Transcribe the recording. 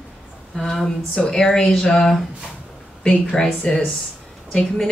So AirAsia, big crisis. Take a minute.